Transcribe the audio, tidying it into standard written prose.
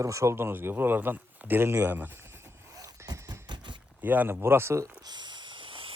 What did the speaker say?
Görmüş olduğunuz gibi buralardan deliniyor hemen. Yani burası.